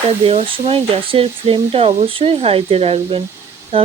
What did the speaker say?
দেওয়ার সময় গ্যাসের ফ্লেমটা অবশ্যই হাইতে রাখবেন।